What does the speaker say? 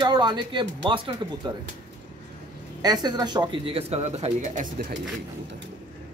उड़ाने के मास्टर कबूतर है। ऐसे जरा शौक कीजिएगा इसका, जरा दिखाइएगा, ऐसे दिखाइएगा ये कबूतर।